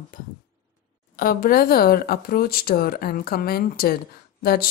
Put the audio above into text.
A brother approached her and commented that